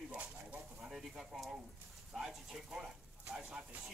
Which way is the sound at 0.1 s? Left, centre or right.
Right.